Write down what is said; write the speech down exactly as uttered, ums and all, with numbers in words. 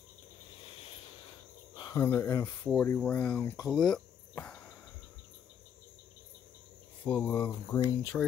hundred forty round clip full of green trace.